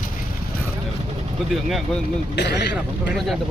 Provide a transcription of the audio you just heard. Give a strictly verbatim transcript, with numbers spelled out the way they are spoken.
కొద్దిగా.